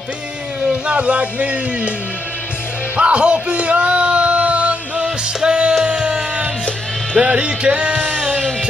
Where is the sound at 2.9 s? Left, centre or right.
Right.